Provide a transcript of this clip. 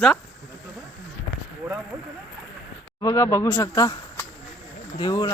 जा. बघा, बघू शकता देऊळ.